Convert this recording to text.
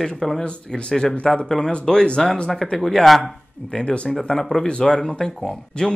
Ele seja habilitado pelo menos 2 anos na categoria A, entendeu? Você ainda está na provisória, não tem como. De um